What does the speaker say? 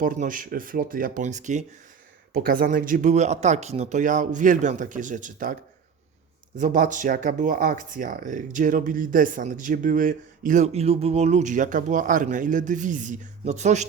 floty japońskiej. Pokazane, gdzie były ataki. No to ja uwielbiam takie rzeczy, tak? Zobaczcie, jaka była akcja, gdzie robili desant, gdzie były, ilu było ludzi, jaka była armia, ile dywizji. No coś.